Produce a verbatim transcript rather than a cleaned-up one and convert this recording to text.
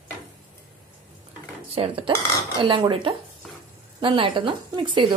ചേർത്തിട്ട് എല്ലാം കൂടിയിട്ട് നന്നായിട്ടൊന്ന് മിക്സ് ചെയ്ത്.